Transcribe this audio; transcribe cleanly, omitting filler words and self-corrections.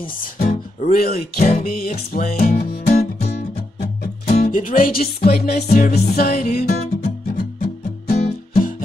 Really can't be explained. It rages quite nice here beside you.